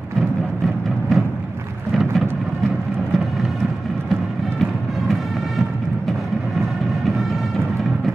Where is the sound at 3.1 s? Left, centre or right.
Centre.